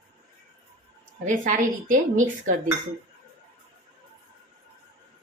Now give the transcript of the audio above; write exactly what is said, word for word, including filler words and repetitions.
હવે સારી રીતે મિક્સ કરી દઈશું.